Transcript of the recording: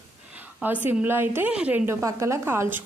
సిమ్లో అయితే రెండు పక్కల కాల్చు.